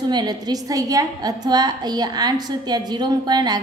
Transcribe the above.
ઉમેરો એટલે 30 થઈ ગયા. અથવા અહીંયા 8 ત્યાં 0 મૂકવાના.